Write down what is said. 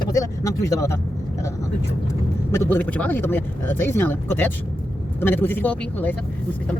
Платили, нам ключ давала та. Ми тут були відпочивали літом, ми цей зняли котедж. До мене друзі зі Львова приїхали, Леся. Ми собі там.